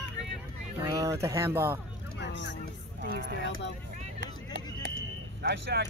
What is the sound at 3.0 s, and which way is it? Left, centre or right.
Speech, right.